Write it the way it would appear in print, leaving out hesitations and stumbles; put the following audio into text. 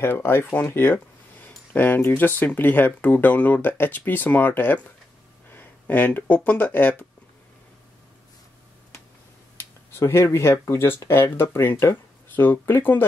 Have iPhone here, and you just simply have to download the HP Smart app and open the app. So here we have to just add the printer. So click on the